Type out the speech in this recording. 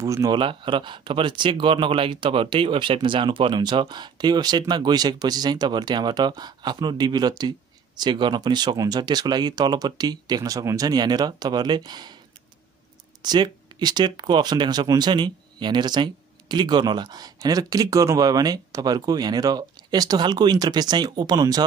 बुझ्नुहोला। र तपाईहरुले चेक गर्नको लागि तपाईहरु त्यही वेबसाइटमा जानुपर्ने हुन्छ। त्यही वेबसाइटमा गइसकेपछि चाहिँ तपाईहरु त्यहाँबाट आफ्नो DV lottery check गर्न पनि सक्नुहुन्छ। त्यसको लागि तलपट्टि देख्न सक्नुहुन्छ नि, यहाँनिर तपाईहरुले चेक स्टेटको अप्सन देख्न सक्नुहुन्छ नि, यहाँनिर चाहिँ क्लिक गर्नुहोला। यहाँनिर क्लिक गर्नुभयो भने तपाईहरुको यहाँनिर यस्तो खालको इन्टरफेस चाहिँ ओपन हुन्छ।